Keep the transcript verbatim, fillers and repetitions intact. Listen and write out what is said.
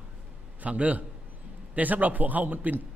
ฟังเด้อ แต่สำหรับพวกเฮามันเป็น